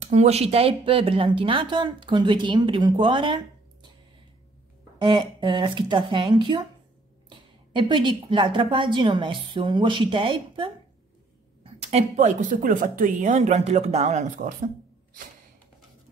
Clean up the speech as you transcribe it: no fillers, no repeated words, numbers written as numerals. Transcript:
Un washi tape brillantinato con due timbri, un cuore e la scritta thank you. E poi di l'altra pagina ho messo un washi tape e poi questo qui l'ho fatto io durante il lockdown l'anno scorso.